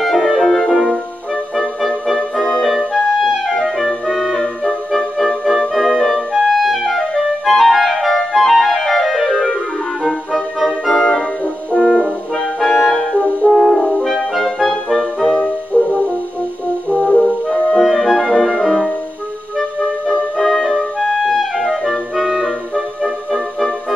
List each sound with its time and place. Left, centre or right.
0.0 s music: centre
2.9 s clarinet: centre
5.8 s music: centre
6.3 s clarinet: centre
8.2 s music: centre
11.7 s french horn: centre
12.5 s music: centre
13.5 s french horn: centre
14.1 s clarinet: centre
15.7 s french horn: left
17.6 s music: centre
20.1 s clarinet: centre